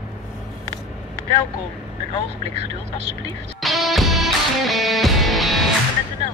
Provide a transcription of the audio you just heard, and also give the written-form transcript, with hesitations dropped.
Welkom. Een ogenblik geduld alstublieft. Met de